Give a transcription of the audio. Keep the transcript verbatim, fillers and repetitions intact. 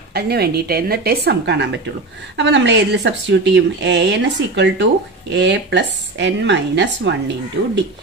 അതിന് വേണ്ടിയിട്ട് എന്നിട്ടേ സം കാണാൻ പറ്റുള്ളൂ. അപ്പോൾ നമ്മൾ ഏതിൽ സബ്സ്റ്റിറ്റ്യൂട്ട് ചെയ്യും? A n is equal to a plus n minus one into d.